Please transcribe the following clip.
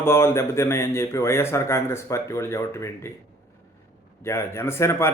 మనోభావాలు దెబ్బతిన్నాయని చెప్పి వైఎస్ఆర్ కాంగ్రెస్ పార్టీ వాళ్ళు చెప్పటం ఏంటి? జనసేన పార్టీ.